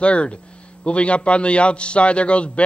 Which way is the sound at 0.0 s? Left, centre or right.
Left.